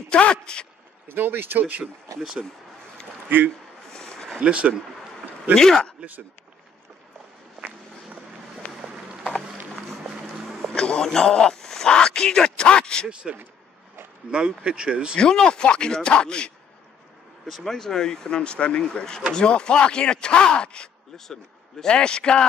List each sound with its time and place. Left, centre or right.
0.1 s speech: centre
1.0 s speech: right
3.3 s a man's voice: right
3.9 s a sound: centre
4.4 s speech: right
5.5 s speech: centre
10.7 s a man's voice: centre
13.1 s speech: right
14.6 s speech: right
15.1 s speech: centre
17.5 s speech: centre